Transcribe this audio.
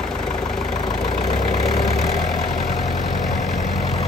(no speech)